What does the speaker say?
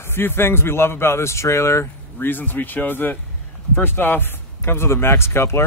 A few things we love about this trailer, reasons we chose it. First off, comes with a MaxCoupler.